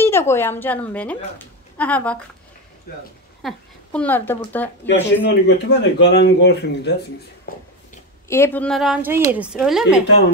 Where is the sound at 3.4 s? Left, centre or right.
Centre.